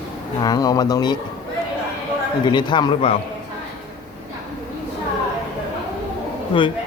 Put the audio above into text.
หางออกมาตรงนี้ มันอยู่ในถ้ำหรือเปล่า เฮ้ย